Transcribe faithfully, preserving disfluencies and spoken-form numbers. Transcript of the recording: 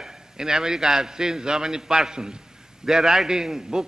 In America, I have seen so many persons, they are writing books.